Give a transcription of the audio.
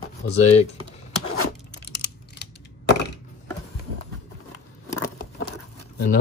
Mosaic. And